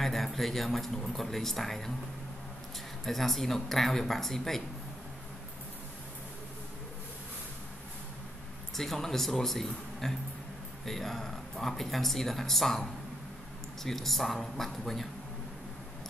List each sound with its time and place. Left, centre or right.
0.0 s speech: centre
3.1 s speech: centre
8.7 s speech: centre
13.8 s speech: centre